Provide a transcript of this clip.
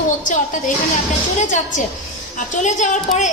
হচ্ছে, অর্থাৎ এখানে আপনার চলে যাচ্ছে। আর চলে যাওয়ার পরে।